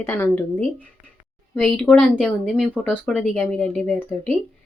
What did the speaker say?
తను అంటుంది. వెయిట్ కూడా అంతే ఉంది. మేము ఫొటోస్ కూడా దిగాము ఈ టెడ్డీ బేర్ తోటి.